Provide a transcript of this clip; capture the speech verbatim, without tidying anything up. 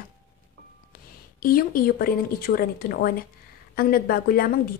Iyong-iyo pa rin ang itsura nito noon. Ang nagbago lamang dito.